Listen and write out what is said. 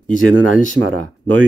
이제는 안심하라. 너희.